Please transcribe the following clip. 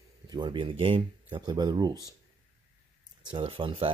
If you want to be in the game, you gotta play by the rules. It's another fun fact.